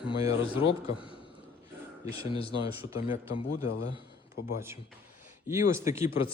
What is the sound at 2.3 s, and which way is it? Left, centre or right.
Speech, left.